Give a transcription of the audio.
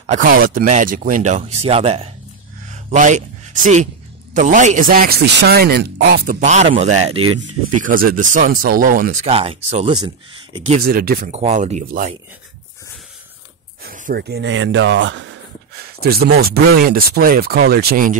I call it the magic window. You see how that light? See, the light is actually shining off the bottom of that, dude, because of the sun's so low in the sky. So listen, it gives it a different quality of light. Freaking, and there's the most brilliant display of color changes.